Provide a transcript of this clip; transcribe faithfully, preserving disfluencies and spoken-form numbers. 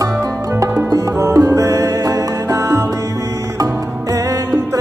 Y condena a vivir entre.